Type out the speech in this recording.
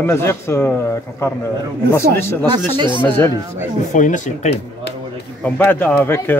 Tamaziɣt, akken qqaren, laṣel-is mazal-it, le fond-ines yeqqim. Mbeɛd, avec